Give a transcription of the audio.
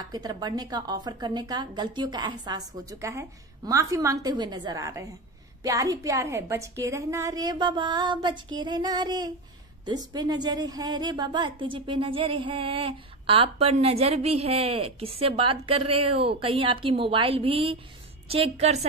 आपकी तरफ बढ़ने का, ऑफर करने का, गलतियों का एहसास हो चुका है, माफी मांगते हुए नजर आ रहे हैं। प्यार ही प्यार है, बच के रहना रे बाबा, बच के रहना रे, तुझ पे नजर है रे बाबा, तुझ पे नजर है, आप पर नजर भी है। किससे बात कर रहे हो, कहीं आपकी मोबाइल भी चेक कर।